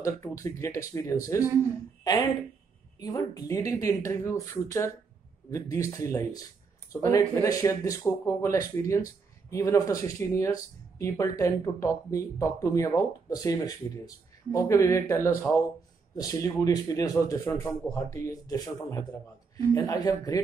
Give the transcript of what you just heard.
Other 2-3 great experiences, and even leading the interview future with these three lines. So when I share this Coca-Cola experience, even after 16 years, people tend to talk to me about the same experience. Okay, Vivek, tell us how the Siliguri experience was different from Guwahati, is different from Hyderabad. And I have great